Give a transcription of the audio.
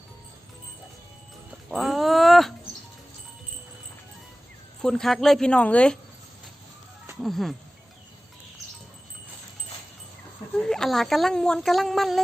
ว้า ฝุ่นคักเลยพี่น้องเอ้ย อื้อหือ อาลากำลังม่วนกำลังมันเลย